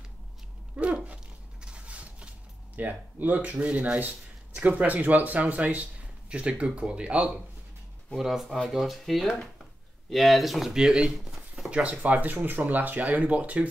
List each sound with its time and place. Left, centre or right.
0.7 s dog: right
2.7 s speech: right
8.2 s speech: centre
11.7 s speech: right